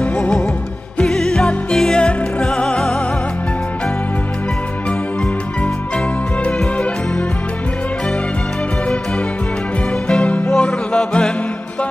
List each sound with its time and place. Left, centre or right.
0.0 s music: left
6.4 s music: left
10.0 s music: centre